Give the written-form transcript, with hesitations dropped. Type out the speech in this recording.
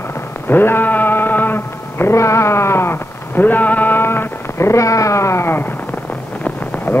La, Ra, La, Ra.